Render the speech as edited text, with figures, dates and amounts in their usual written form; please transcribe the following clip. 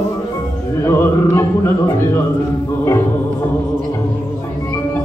Se arrojó una noche al.